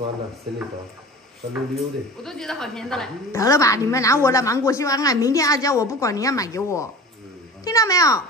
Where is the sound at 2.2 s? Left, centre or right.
Centre.